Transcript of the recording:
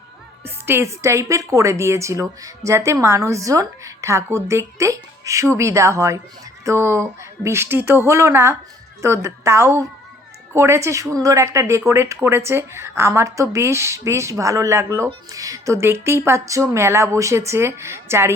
Stage টাইপের করে দিয়েছিল, যাতে মানুষজন ঠাকুর দেখতে সুবিধা হয়। তো বৃষ্টি তো হলো না, তো তাও করেছে, সুন্দর একটা ডেকোরেট করেছে। আমার তো বেশ বেশ ভালো লাগলো। তো দেখতেই পাচ্ছ মেলা বসেছে।